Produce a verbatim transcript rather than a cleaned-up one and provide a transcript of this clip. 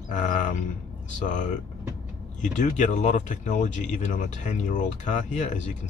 Um, so you do get a lot of technology even on a ten year old car here, as you can